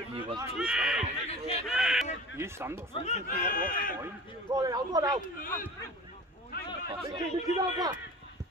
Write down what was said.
You stand up front, what point? Go on now, go on now. Mickey, Mickey,